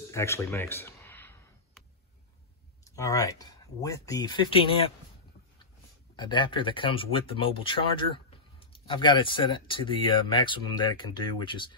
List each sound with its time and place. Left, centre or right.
0.1 s a sound: centre
2.8 s speech: centre
6.1 s speech: centre